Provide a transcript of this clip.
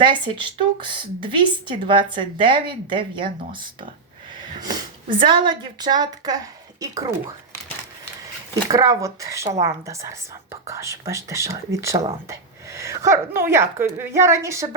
10 штук 229,90. Взяла, дівчатка, ікру. Ікра от шаланда, зараз вам покажу. Бачите, від шаланди. Ну як, я раніше.